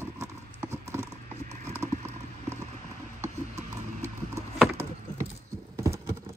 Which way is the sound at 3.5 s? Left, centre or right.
Right.